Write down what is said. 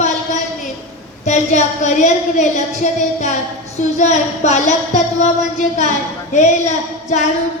पालकांनी त्यांच्या करिअरकडे लक्ष देतात. सुजन पालकत्व म्हणजे काय हे जाणून.